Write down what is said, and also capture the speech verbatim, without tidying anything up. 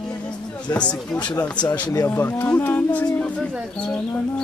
זה הסיפור של ההרצאה שלי הבאה. תראו, תראו איזה יופי.